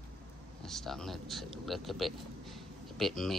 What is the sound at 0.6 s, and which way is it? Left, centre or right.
Speech, centre.